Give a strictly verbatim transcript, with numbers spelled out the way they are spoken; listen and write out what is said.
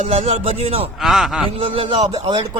ಅಲ್ಲೆಲ್ಲ ಬಂದೀವಿ ನಾವು. ಹಾ ಹಾ. ಬೆಂಗಳೂರಲ್ಲೆಲ್ಲ ಅವಾರ್ಡ್.